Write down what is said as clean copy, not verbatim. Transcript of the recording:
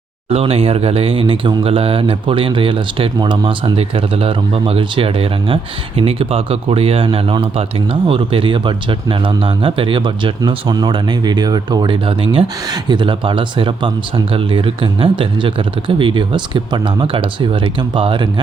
Hello நேயர்களே, இன்றைக்கி உங்களை Napoleon real estate மூலமாக சந்திக்கிறதுல ரொம்ப மகிழ்ச்சி அடைகிறேங்க. இன்றைக்கி பார்க்கக்கூடிய நிலம்னு பார்த்திங்கன்னா ஒரு பெரிய பட்ஜெட் நிலம் தாங்க. பெரிய பட்ஜெட்னு சொன்ன உடனே வீடியோ விட்டு ஓடிடாதீங்க. இதில் பல சிறப்பு அம்சங்கள் இருக்குங்க. தெரிஞ்சுக்கிறதுக்கு வீடியோவை ஸ்கிப் பண்ணாமல் கடைசி வரைக்கும் பாருங்கள்.